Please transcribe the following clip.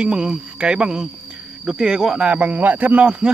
Bằng được thiết kế gọi là bằng loại thép non nhá.